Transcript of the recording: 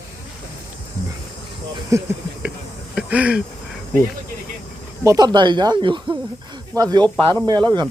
พู้น บ่ทันได้หยังอยู่ ว่าสิอบปลานำแม่ลาวอยู่หั่น